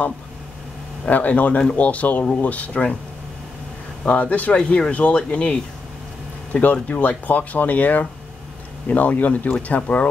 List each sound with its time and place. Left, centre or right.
1.0 s speech: left
4.0 s speech: left
4.6 s speech: left